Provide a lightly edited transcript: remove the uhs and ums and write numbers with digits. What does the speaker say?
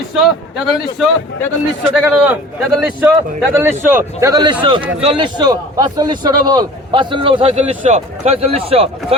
4300, 4300 টাকা, 4300, 4300, 4300, 4000, 4500 ডবল, 4500, 4600, 4600।